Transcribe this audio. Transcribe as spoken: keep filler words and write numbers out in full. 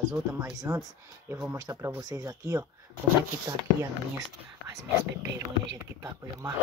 As outras, mas antes eu vou mostrar pra vocês aqui, ó, como é que tá aqui as minhas, as minhas peperônias, gente, que tá a coisa mais.